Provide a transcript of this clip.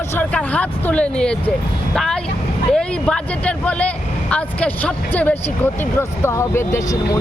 সরকার হাত তুলে নিয়েছে। তাই এই বাজেটের ফলে আজকে সবচেয়ে বেশি ক্ষতিগ্রস্ত হবে দেশের।